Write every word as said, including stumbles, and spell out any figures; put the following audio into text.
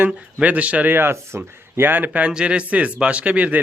ve dışarıya atsın. Yani penceresiz başka bir delik.